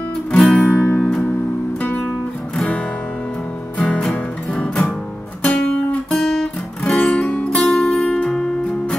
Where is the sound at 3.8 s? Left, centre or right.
Centre.